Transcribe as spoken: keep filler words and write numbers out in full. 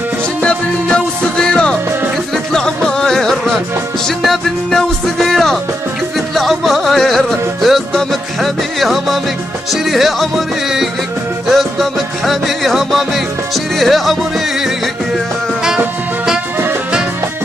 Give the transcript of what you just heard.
جنة بنا وصغيرة كثرة العماير، جنة بنا وصغيرة كثرة العماير، تصدمك حميها مامي شريها عمري، تصدمك حميها مامي شريها عمري.